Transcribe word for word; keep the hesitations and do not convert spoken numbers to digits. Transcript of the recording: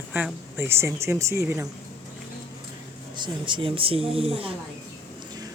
พาไปเสี่ยงเซียมซีพี่น้อง เสี่ยงเซียมซี อะไร